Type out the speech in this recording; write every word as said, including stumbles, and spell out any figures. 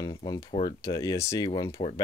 One port uh, E S C, one port.